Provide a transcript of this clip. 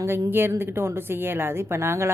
இங்கே இருந்துக்கிட்டு ஒன்றும் செய்ய இயலாது. இப்போ நாங்களாக.